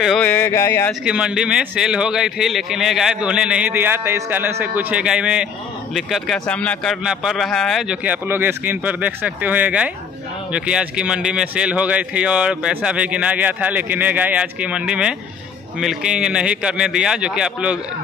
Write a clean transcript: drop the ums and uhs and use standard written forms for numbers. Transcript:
हो ये गाय आज की मंडी में सेल हो गई थी, लेकिन ये गाय दोहने नहीं दिया, तो इस कारण से कुछ ये गाय में दिक्कत का सामना करना पड़ रहा है, जो कि आप लोग स्क्रीन पर देख सकते हो। ये गाय जो कि आज की मंडी में सेल हो गई थी और पैसा भी गिना गया था, लेकिन ये गाय आज की मंडी में मिल्किंग नहीं करने दिया, जो कि आप लोग।